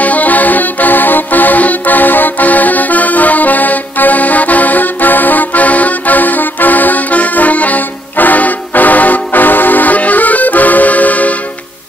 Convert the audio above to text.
(no speech)